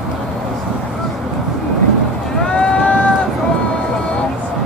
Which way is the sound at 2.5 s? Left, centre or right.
Left.